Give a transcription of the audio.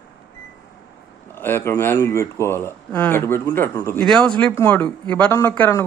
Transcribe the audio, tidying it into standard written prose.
అక్కడ మాన్యువల్ పెట్టుకోవాలా, ఎట్ట పెట్టుకుంటే అట్టు ఉంటుంది. ఇదేమో స్లీప్ మోడ్. ఈ బటన్ నొక్కారనుకో.